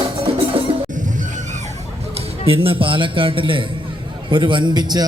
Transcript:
ഇന്ന് പാലക്കാട്ടിലെ ഒരു വൻപിച്ച